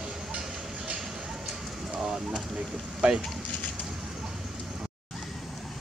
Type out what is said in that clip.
ល្អណាស់មេកាប៉េះ។